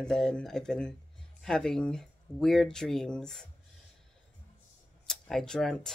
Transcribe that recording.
And then I've been having weird dreams. I dreamt.